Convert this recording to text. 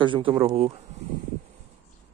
Každém tom rohu.